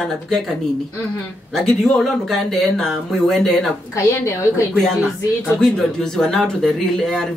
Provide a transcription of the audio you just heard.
Naku ke kanini. Lakini yu ũla ũndũ kaendee na mwĩĩ ũendee na Kayendee kwĩana, kakwintroduciwa now to the real ARVs.